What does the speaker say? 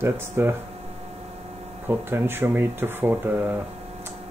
That's the potentiometer for the